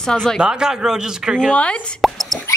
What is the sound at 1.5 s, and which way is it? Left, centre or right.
Speech, left.